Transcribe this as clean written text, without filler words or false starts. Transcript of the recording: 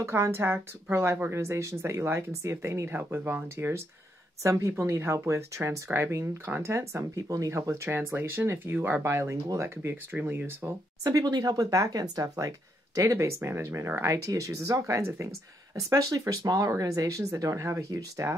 Contact pro-life organizations that you like and see if they need help with volunteers. Some people need help with transcribing content. Some people need help with translation. If you are bilingual, that could be extremely useful. Some people need help with back-end stuff like database management or IT issues. There's all kinds of things, especially for smaller organizations that don't have a huge staff.